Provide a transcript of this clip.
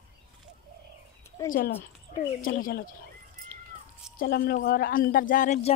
चलो चलो चलो चलो चलो, हम लोग और अंदर जा रहे हैं।